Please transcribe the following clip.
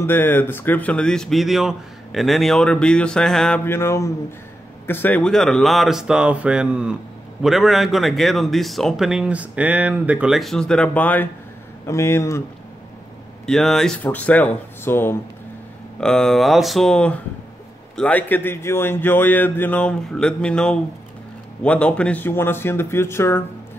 The description of this video and any other videos I have, you know, like I say, we got a lot of stuff, and whatever I'm gonna get on these openings and the collections that I buy, I mean, yeah, it's for sale. So also like it if you enjoy it, you know, let me know what openings you want to see in the future.